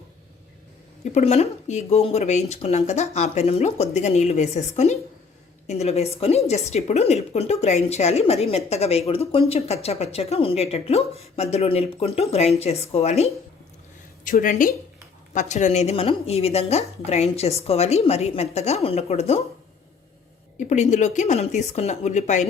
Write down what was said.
ఇప్పుడు మనం ఈ గోంగూర వేయించుకున్నాం కదా, ఆ పెనంలో కొద్దిగా నీళ్లు వేసేసుకొని ఇందులో వేసుకొని జస్ట్ ఇప్పుడు నిలుపుకుంటూ గ్రైండ్ చేయాలి. మరీ మెత్తగా వేయకూడదు, కొంచెం కచ్చా పచ్చగా ఉండేటట్లు మధ్యలో నిలుపుకుంటూ గ్రైండ్ చేసుకోవాలి. చూడండి, పచ్చడి అనేది మనం ఈ విధంగా గ్రైండ్ చేసుకోవాలి, మరీ మెత్తగా ఉండకూడదు. ఇప్పుడు ఇందులోకి మనం తీసుకున్న ఉల్లిపాయని